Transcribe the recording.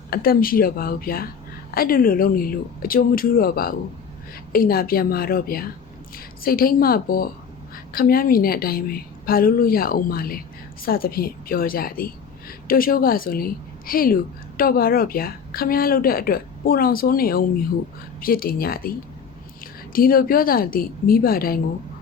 အသက်မရှိတော့ပါဘူးဗျာ။အဲ့ဒီလိုလုပ်နေလို့အကျိုးမထူးတော့ပါဘူး။အိမ်သာပြန်ပါတော့ဗျာ။စိတ်ထိန်းမှပေါ့။ခမည်းမြင်တဲ့အတိုင်းပဲဘာလို့လို့ရအောင်မလဲစသဖြင့်ပြောကြသည်။တချို့ကဆိုရင်ဟေ့လူတော်ပါတော့ဗျာ၊ခမည်းလုပ်တဲ့အတွက်ပိုတောင်ဆိုးနေအောင်မည်ဟုပြစ်တင်ကြသည်။ဒီလိုပြောတာသည့်မိဘတိုင်းကို။